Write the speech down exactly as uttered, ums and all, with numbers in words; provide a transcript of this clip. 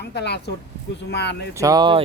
งตลาดสดกุสุมานใน ใช่